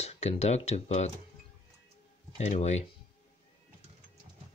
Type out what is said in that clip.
conductive, but anyway.